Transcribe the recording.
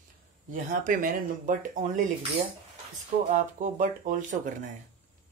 यहाँ पे मैंने बट ओनली लिख दिया, इसको आपको बट ऑल्सो करना है।